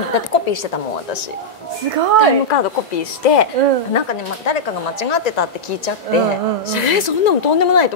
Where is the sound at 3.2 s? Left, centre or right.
Left.